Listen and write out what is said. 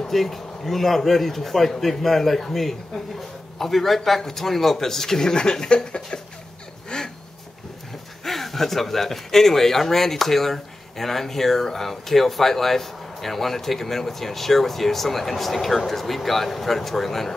Think you're not ready to fight big man like me. I'll be right back with Tony Lopez. Just give me a minute. What's up with that? Anyway, I'm Randy Taylor, and I'm here with KO Fight Life, and I want to take a minute with you and share with you some of the interesting characters we've got at Predatory Lender.